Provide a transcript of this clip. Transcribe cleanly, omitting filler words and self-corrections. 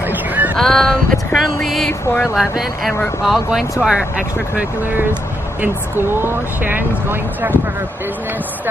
It's currently 4:11 and we're all going to our extracurriculars in school. Sharon's going to her business.